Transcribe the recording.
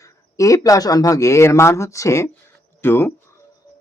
এ plus one ভাগ এ এর মান হচ্ছে 2।